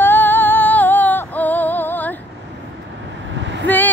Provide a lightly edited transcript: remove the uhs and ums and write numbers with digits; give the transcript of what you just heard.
Lord.